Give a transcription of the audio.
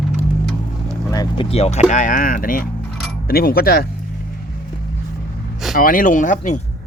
ข้างในเป็นเกี่ยวขัดได้ตอนนี้ผมก็จะ เอาอันนี้ลงนะครับนี่